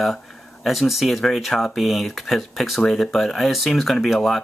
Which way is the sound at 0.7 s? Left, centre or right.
Centre.